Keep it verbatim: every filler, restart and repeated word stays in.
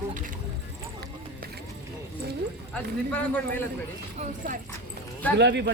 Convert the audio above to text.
ಗುಲಾಬಿ.